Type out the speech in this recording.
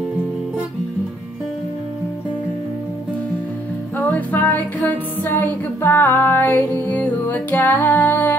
Oh, if I could say goodbye to you again.